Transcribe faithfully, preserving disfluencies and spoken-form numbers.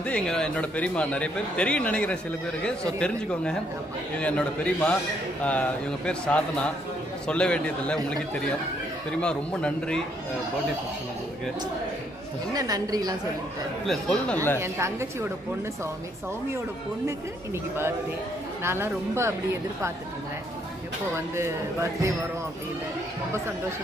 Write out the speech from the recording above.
வந்து எங்கள் என்னோட பெரியம்மா, நிறைய பேர் தெரியும் நினைக்கிறேன் சில பேருக்கு. ஸோ தெரிஞ்சுக்கோங்க, இவங்க என்னோட பெரியம்மா. ஆஹ் இவங்க பேர் சாதனா. சொல்ல வேண்டியதில்லை, உங்களுக்கே தெரியும். பெரியம்மா ரொம்ப நன்றி பர்த்டே ஃபங்க்ஷன் வந்ததுக்கு. என்ன நன்றிலாம் சொல்லிட்டேன்? இல்லை சொல்லணும்ல. என் தங்கச்சியோட பொண்ணு சௌமி, சௌமியோட பொண்ணுக்கு இன்னைக்கு பர்த்டே. நான்லாம் ரொம்ப அப்படி எதிர்பார்த்துட்டு இருந்தேன், எப்போ வந்து பர்த்டே வரும் அப்படின்னு. ரொம்ப சந்தோஷம்.